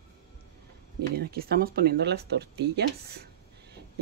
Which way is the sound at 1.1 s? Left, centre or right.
Right.